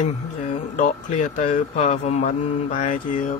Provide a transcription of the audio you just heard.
យើងដក clear ទៅ performance ប្រហែលជា។